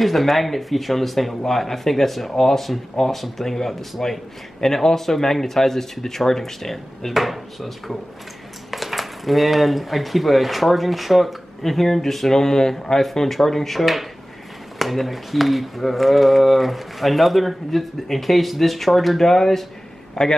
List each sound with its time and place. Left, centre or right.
0.0 s speech: centre
4.0 s speech: centre
7.2 s speech: centre
11.6 s speech: centre
13.0 s speech: centre